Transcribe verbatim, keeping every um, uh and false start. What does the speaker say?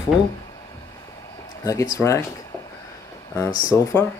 Full luggage rack, uh, sofa.